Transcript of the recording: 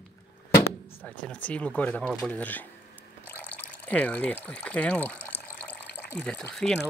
Stavite jednu ciglu gore da malo bolje drži. Evo, lijepo je krenulo. Ide to fino.